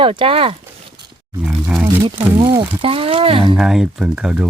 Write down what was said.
แล้วจ้า ย่างหาเห็ด เห็ดละโงกจ้า ย่างหาเห็ดเผิ้งเข้าด